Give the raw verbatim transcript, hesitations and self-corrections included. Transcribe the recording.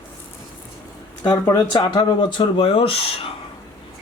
তারপরে হচ্ছে আঠারো বছর বয়স।